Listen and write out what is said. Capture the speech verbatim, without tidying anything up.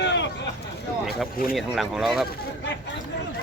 นี่ครับคู่นี้ทางหลังของเราครับ